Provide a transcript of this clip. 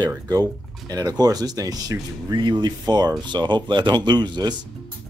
There we go. And then of course this thing shoots really far, so hopefully I don't lose this.